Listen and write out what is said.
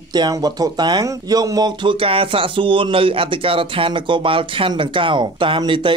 ទាំងវត្ថុតាងយកមកធ្វើការសាកសួរនៅអធិការដ្ឋាននគរបាលខណ្ឌដង្កោតាមនីតិ។